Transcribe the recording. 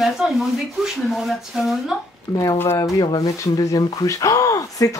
Mais attends, il manque des couches, ne me remercie pas maintenant. Mais on va, oui, on va mettre une deuxième couche. Oh, c'est